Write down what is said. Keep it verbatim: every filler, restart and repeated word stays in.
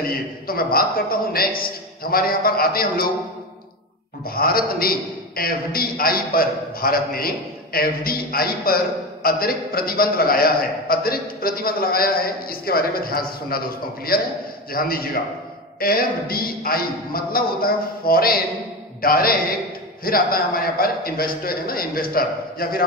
चलिए तो मैं बात करता हूं नेक्स्ट, हमारे यहाँ पर आते हैं हम लोग, भारत ने एफडीआई पर भारत ने एफडीआई पर अतिरिक्त प्रतिबंध लगाया है, अतिरिक्त प्रतिबंध लगाया है। इसके बारे में ध्यान से सुनना दोस्तों, क्लियर है, ध्यान दीजिएगा। एफडीआई मतलब होता है फॉरेन डायरेक्ट, फिर आता है हमारे यहाँ पर इन्वेस्टर है ना, इन्वेस्टर, या फिर।